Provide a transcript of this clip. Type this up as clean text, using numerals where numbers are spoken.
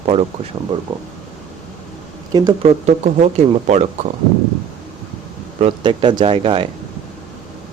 পরোক্ষ সম্পর্ক। কিন্তু প্রত্যক্ষ হোক কিংবা পরোক্ষ, প্রত্যেকটা জায়গায়।